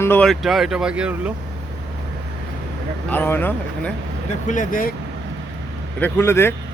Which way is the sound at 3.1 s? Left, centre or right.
Centre.